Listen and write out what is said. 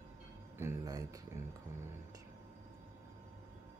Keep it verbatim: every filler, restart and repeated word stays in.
And like and comment.